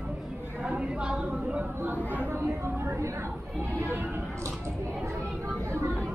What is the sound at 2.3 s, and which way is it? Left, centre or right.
Speech, right.